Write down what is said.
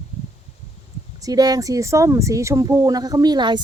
สีแดงสีส้ม สีชมพูนะคะก็มีหลาย